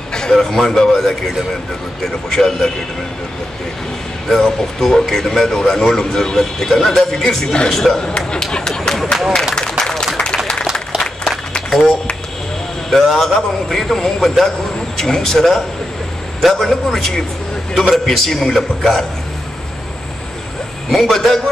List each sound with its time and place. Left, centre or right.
0.1 s speech: centre
2.2 s a man's voice: centre
4.3 s a man's voice: centre
9.6 s a sound: centre
12.9 s a man's voice: centre
20.9 s a man's voice: centre